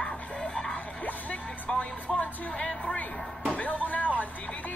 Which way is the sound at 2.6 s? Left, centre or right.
Left.